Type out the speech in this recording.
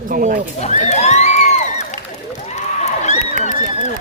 ส่งภาษาอังกฤษก่อน กองเชียร์เขา